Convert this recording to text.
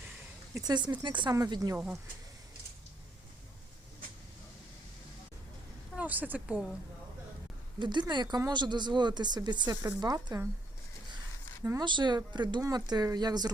І цей смітник саме від нього. Ну, все типово. Людина, яка може дозволити собі це придбати, не може придумати, як зробити.